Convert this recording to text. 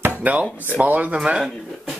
No? Smaller than that?